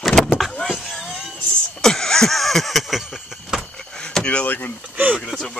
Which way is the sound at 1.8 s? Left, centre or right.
Centre.